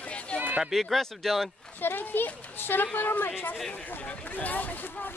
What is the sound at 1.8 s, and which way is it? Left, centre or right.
Speech, left.